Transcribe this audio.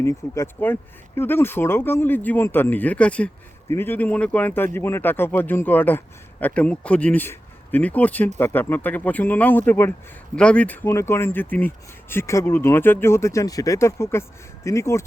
Meaningful কাজ করেন। কিন্তু দেখুন, সৌরভ গাঙ্গুলির জীবন তার নিজের কাছে। তিনি যদি মনে করেন তার জীবনে টাকা উপার্জন করাটা একটা মুখ্য জিনিস, তিনি করছেন, তাতে আপনার তাকে পছন্দ নাও হতে পারে। দ্রাবিড় মনে করেন যে তিনি শিক্ষাগুরু দ্রোণাচার্য হতে চান, সেটাই তার ফোকাস, তিনি করছেন।